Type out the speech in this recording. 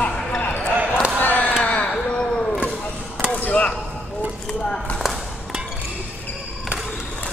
多少啊？